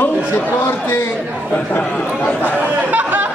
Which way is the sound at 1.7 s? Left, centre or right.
Left.